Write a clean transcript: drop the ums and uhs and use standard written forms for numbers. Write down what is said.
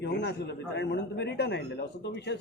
घेवंक नासलेलो भितर आनी म्हणून तुमी रिटर्न आयिल्ले असो तो विशय.